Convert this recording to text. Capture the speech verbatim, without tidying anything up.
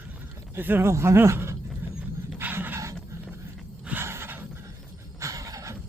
베스로 가면.